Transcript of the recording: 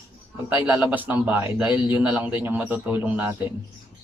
Huwag tayo lalabas ng bahay dahil yun na lang din yung matutulong natin.